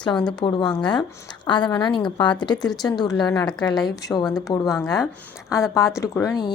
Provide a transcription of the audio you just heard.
வந்து போடுவாங்க. அதை வேணால் நீங்கள் பார்த்துட்டு திருச்செந்தூரில் நடக்கிற லைவ் ஷோ வந்து போடுவாங்க. அதை பார்த்துட்டு கூட நீங்கள்.